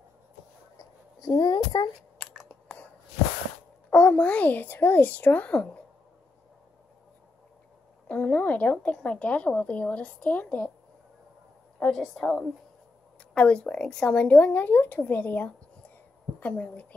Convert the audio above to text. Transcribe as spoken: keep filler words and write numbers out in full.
You need some? Oh my, it's really strong. Oh no, I don't think my dad will be able to stand it. I'll just tell him I was wearing some and doing a YouTube video. I'm really